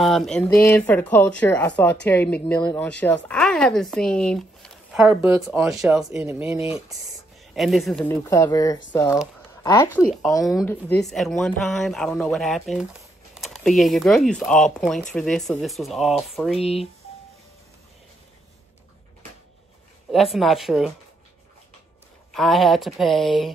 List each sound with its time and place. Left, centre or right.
0.0 s speech: centre
16.6 s speech: left
20.1 s speech: centre
22.3 s speech: centre